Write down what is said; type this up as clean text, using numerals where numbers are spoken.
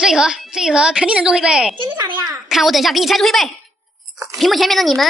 这一盒肯定能中黑背。真的假的呀？看我等下给你拆出黑背。屏幕前面的你们。